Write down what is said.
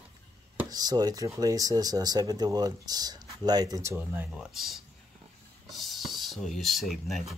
So it replaces a 70 watts light into a 9 watts. So you save 90.